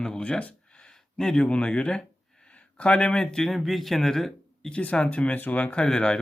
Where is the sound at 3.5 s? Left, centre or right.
Centre.